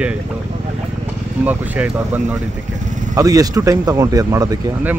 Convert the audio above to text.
ಆಯಿತು, ತುಂಬ ಖುಷಿ ಆಯಿತು ಅವ್ರು ಬಂದು ನೋಡಿದ್ದಕ್ಕೆ. ಅದು ಎಷ್ಟು ಟೈಮ್ ತಗೊಂಡ್ರಿ ಅದು ಮಾಡೋದಕ್ಕೆ? ಅಂದರೆ.